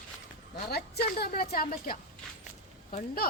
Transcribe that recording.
നിറച്ചുണ്ട് നമ്മളെ ചാമ്പയ്ക്ക. കണ്ടോ?